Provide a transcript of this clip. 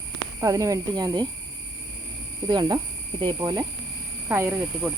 അപ്പോൾ അതിന് വേണ്ടിയിട്ട് ഞാൻ ഇത് കണ്ടോ, ഇതേപോലെ കയറ് കെട്ടി കൊടുത്തു.